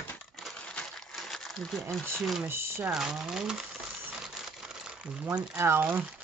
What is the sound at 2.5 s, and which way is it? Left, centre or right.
Speech, right.